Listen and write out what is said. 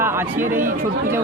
আজকের এই ছট পূজা।